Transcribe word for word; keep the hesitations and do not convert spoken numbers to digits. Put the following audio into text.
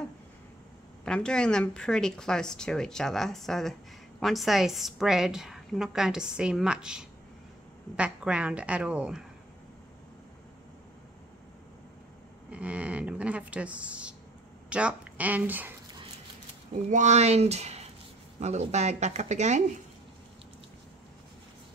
But I'm doing them pretty close to each other, so the, once they spread, I'm not going to see much background at all. And I'm gonna have to stop and wind my little bag back up again.